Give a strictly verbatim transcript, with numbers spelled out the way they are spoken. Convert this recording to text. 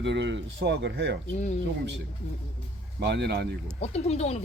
들을 수확을 해요. 음. 조금씩. 음, 음, 음. 많이는 아니고. 어떤 품종으로?